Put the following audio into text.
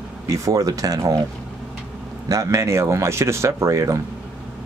Before the 10 hole. Not many of them. I should have separated them.